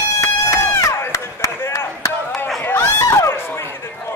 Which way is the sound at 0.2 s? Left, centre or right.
Left.